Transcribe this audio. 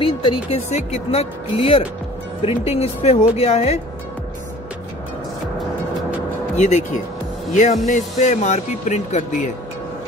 तरीके से कितना क्लियर प्रिंटिंग इस पे हो गया है। ये देखिए, ये हमने इस पे MRP print कर दी है।